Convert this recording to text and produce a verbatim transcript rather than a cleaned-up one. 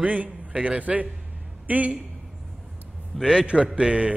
Volví, regresé y de hecho este.